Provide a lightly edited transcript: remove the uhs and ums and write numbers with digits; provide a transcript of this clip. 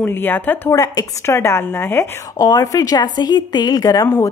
लिया था, थोड़ा एक्स्ट्रा डालना है। और फिर जैसे ही तेल गरम हो।